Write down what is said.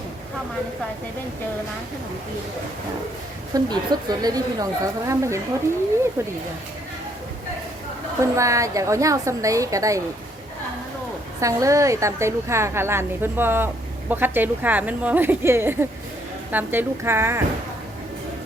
เข้ามาในซอยเซเว่นเจอร้านขนมจีน เพิ่นบีบสดๆเลยดิพี่น้องสาวสารคามมาเห็นพอดีพอดีจ้ะ เพิ่นว่าอยากเอาเหย้าซำใดก็ได้ สั่งมาโลด สั่งเลยตามใจลูกค้าค่ะร้านนี้เพิ่นบ่ขัดใจลูกค้าแม่นบ่โอเค ตามใจลูกค้า